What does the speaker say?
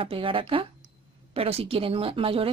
A pegar acá, pero si quieren mayor